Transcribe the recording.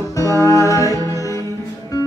Quietly.